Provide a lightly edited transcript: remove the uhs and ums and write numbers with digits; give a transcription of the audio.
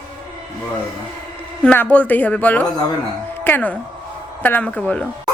বলা যাবে না। না, বলতেই হবে, বলো। বলা যাবে না। কেন? তাহলে আমাকে বলো।